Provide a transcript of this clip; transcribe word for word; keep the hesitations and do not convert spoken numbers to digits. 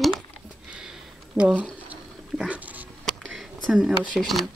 Well, yeah, it's an illustration of